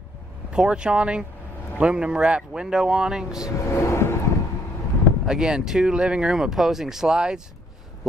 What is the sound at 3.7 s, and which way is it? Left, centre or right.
Vehicle, left.